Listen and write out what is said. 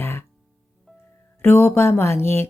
르호보암 왕이